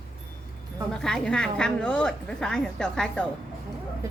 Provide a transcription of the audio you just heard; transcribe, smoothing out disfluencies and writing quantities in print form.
มาขายอยู่ห้างคำโลดไปขายเจ้าขายโต